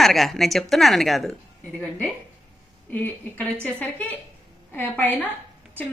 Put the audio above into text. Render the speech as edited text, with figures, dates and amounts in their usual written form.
నేను చెప్తున్నానని కాదు. ఇదిగోండి, ఇక్కడ వచ్చేసరికి పైన చిన్న.